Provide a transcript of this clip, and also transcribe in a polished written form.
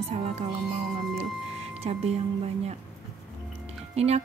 Masalah kalau mau ngambil cabai yang banyak. Ini aku